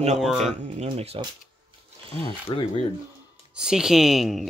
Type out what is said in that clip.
No, okay, they're mixed up. Oh, it's really weird. Seaking.